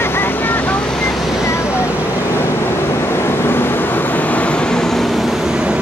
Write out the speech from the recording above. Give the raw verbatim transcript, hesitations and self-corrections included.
I'm not.